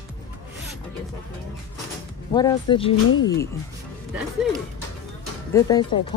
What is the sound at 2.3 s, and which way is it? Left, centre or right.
Speech, centre.